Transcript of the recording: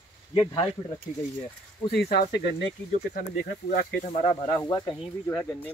ये 2.5 फीट रखी गई है। उस हिसाब से गन्ने की जो किसान देख रहे हैं पूरा खेत हमारा भरा हुआ, कहीं भी जो है गन्ने।